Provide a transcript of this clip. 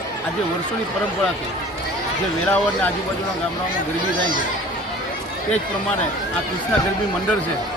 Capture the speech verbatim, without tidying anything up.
આજે વર્ષોની પરંપરાથી જે વેરાવળના આજુબાજુના ગામડાઓમાં ગરબી થાય છે, તે જ પ્રમાણે આ કૃષ્ણા ગરબી મંડળ છે.